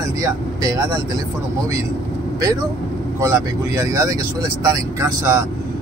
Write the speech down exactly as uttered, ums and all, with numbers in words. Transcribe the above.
El día pegada al teléfono móvil, pero con la peculiaridad de que suele estar en casa.